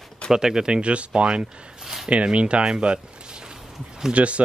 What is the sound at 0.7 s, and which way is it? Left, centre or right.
Speech, right.